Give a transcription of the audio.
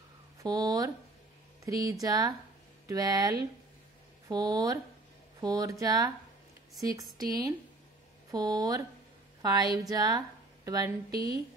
4 3 जा 12, 4 4 जा 16, 4 5 जा 20।